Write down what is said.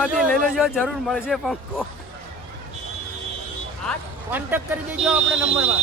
લઈ લેજો, જરૂર મળશે પંખો. કોન્ટેક્ટ કરી દેજો આપણે નંબરમાં.